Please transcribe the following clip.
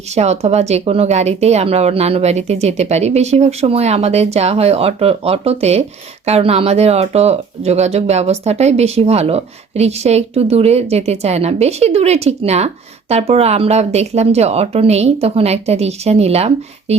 রিক্সা অথবা যে কোনো গাড়িতেই আমরা ওর নানু বাড়িতে যেতে পারি। বেশিরভাগ সময় আমাদের যাওয়া হয় অটোতে, কারণ আমাদের অটো যোগাযোগ ব্যবস্থাটাই বেশি ভালো। রিক্সা একটু দূরে যেতে চায় না, বেশি দূরে ঠিক না। তারপর আমরা দেখলাম যে অটো নেই, তখন একটা রিক্সা নিলাম।